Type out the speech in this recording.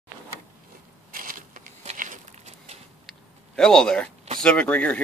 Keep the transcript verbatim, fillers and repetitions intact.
Hello there, Pacific Rigger here.